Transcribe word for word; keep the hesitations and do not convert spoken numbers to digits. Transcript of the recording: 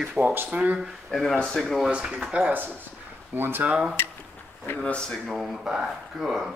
Keith walks through, and then I signal as Keith passes. One time, and then I signal on the back. Good.